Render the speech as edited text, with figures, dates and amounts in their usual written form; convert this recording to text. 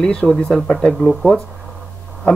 ಶೋಧಿಸಲ್ಪಟ್ಟ glucose.